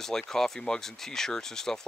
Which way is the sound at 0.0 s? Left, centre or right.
Centre.